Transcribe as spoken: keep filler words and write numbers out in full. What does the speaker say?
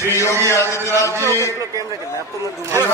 Shri Yogi Adityanath ji.